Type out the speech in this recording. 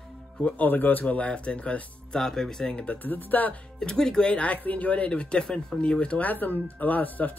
All the girls who are left and try to stop everything and da, da, da, da, da. It's really great. I actually enjoyed it. It was different from the original. It has a lot of stuff.